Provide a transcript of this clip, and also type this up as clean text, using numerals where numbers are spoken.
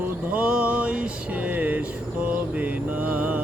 বোধহয় শেষ হবে না।